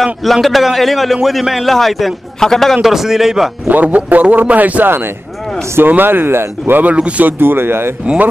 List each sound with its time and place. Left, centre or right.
0.0 s a man's voice: centre
2.8 s a man's voice: centre
3.6 s a man's voice: right
4.8 s a man's voice: right
7.0 s speech: right
7.2 s speech: right